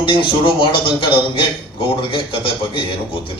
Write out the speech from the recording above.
Shooting ಶುರು ಮಾಡೋ ತನಕ ನನಗೆ ಗೌಡ್ರಿಗೆ ಕತೆ ಬಗ್ಗೆ ಏನು ಗೊತ್ತಿಲ್ಲ.